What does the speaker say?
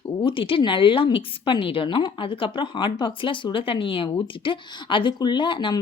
ஊற்றிட்டு நல்லா மிக்ஸ் பண்ணிடணும். அதுக்கப்புறம் ஹாட் பாக்ஸில் சுட தண்ணியை ஊற்றிட்டு அதுக்குள்ளே.